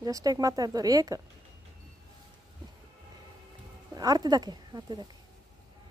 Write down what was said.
Just एक माथ्यार दवर, एक आरती दाखय, आरती दाखय.